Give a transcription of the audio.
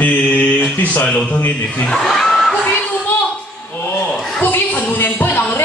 Pi Sailothangi ni khi. Kuvi nu maw? Aw. Kuvi fanu nen pawhin ang.